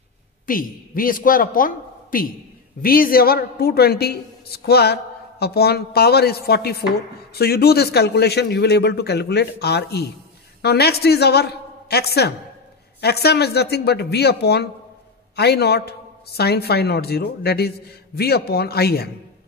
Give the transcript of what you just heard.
P, V square upon P. V is our 220 square upon power is 44. So you do this calculation, you will able to calculate RE. Now next is our XM. XM is nothing but V upon I naught sin phi naught 0, that is V upon IM.